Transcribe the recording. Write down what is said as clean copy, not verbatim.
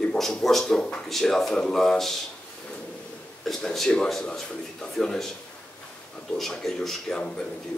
Y por supuesto quisiera hacerlas extensivas las felicitaciones a todos aquellos que han permitido.